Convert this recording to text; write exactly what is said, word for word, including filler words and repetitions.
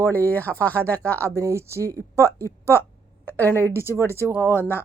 ഈ ഫഹദൊക്കെ അഭിനയിച്ച് ഇപ്പോൾ ഇപ്പോൾ ഇടിച്ച് പൊടിച്ച് പോകുന്ന.